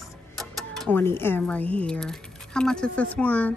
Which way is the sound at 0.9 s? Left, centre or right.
Centre.